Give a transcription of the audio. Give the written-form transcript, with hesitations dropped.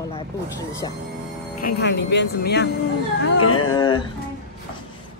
我来布置一下，看看里边怎么样。Good.